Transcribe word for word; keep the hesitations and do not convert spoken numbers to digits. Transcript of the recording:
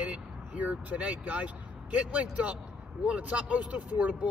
It here today, guys. Get linked up. One of the top most affordable.